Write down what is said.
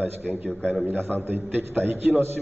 史研究会の皆さんと行ってきた壱岐の島。